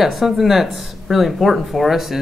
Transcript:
Yeah, something that's really important for us